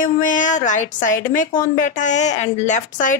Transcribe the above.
हुए हैं, right side में कौन बैठा है and left side.